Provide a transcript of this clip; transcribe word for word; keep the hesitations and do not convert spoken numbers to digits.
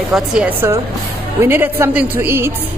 I got here, so we needed something to eat.